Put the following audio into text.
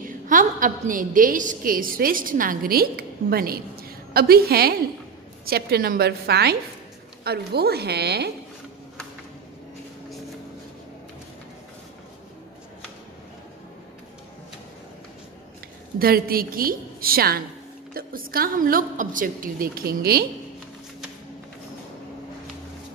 हम अपने देश के श्रेष्ठ नागरिक बने। अभी है चैप्टर नंबर 5 और वो है धरती की शान। तो उसका हम लोग ऑब्जेक्टिव देखेंगे।